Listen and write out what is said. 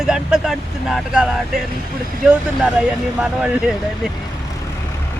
గంటలు కడుతు నాటకాలు ఆడారు. ఇప్పుడు చెబుతున్నారు అయ్యా నీ మనవాళ్ళు లేడని.